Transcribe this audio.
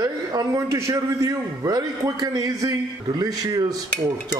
Today I'm going to share with you very quick and easy delicious pork chop.